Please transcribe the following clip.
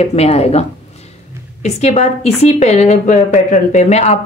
में आएगा। इसके बाद इसी पैटर्न पे मैं आपको।